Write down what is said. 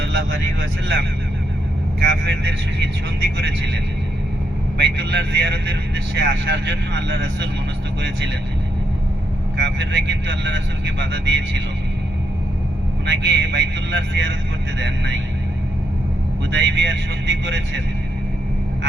সাল্লাল্লাহু আলাইহি ওয়াসাল্লাম কাফেরদের সহিত সন্ধি করেছিলেন। বাইতুল্লাহর জিয়ারতের উদ্দেশ্যে আসার জন্য আল্লাহ রাসূল মনস্থ করেছিলেন। কাফেররা কিন্তু আল্লাহ রাসূলকে বাধা দিয়েছিল, ওনাকে বাইতুল্লাহর জিয়ারত করতে দেন নাই। হুদাইবিয়ার সন্ধি করেছেন।